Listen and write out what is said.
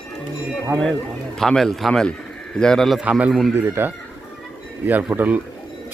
থামেল। থামেল, থামেল। এই জায়গাটা হলো থামেল মন্দির। এটা এয়ারপোর্টের।